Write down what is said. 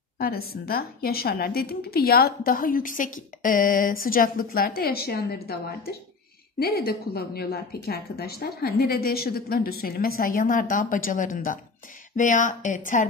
Arasında yaşarlar. Dediğim gibi ya daha yüksek sıcaklıklarda yaşayanları da vardır. Nerede kullanılıyorlar peki arkadaşlar? Nerede yaşadıklarını da söyleyeyim. Mesela yanardağ bacalarında veya termal